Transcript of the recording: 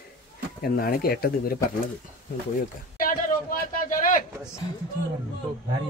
എന്നാണ് കേട്ടത് ഇവർ പറഞ്ഞത്. ഞാൻ പോയി വെക്കാം.